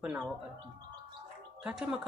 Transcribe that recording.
Nawa ƙarfi. Ta taimaka.